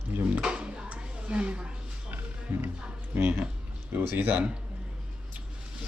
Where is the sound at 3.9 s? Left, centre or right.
Right.